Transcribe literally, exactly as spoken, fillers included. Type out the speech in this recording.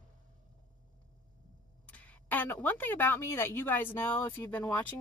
And one thing about me that you guys know if you've been watching